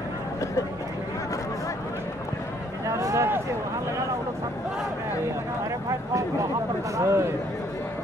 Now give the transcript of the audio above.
अरे भाई वहाँ पर।